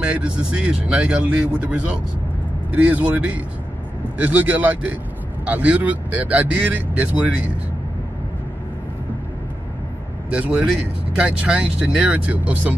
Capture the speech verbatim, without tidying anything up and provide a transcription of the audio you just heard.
Made this decision. Now you gotta live with the results. It is what it is. Just look at it like that. I lived it, I did it, that's what it is. That's what it is. You can't change the narrative of some.